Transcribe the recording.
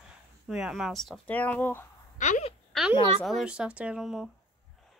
We got Miles' stuffed animal. I'm Miles' other stuffed animal.